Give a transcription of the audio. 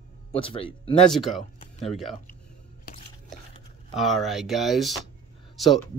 What's it? Nezuko. There we go. All right, guys. So